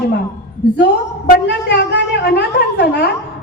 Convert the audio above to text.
जो बनला त्यागाने अनाथांचा नाथ.